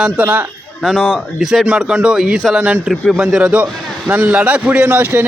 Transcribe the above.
ಅಂತ ನಾನು ಡಿಸೈಡ್ ಮಾಡ್ಕೊಂಡು ಈ ಸಲ ನಾನು ಟ್ರಿಪ್ಪಿಗೆ ಬಂದಿರೋದು. ನನ್ನ ಲಡಾಖ್ ವಿಡಿಯೋನೂ ಅಷ್ಟೇ.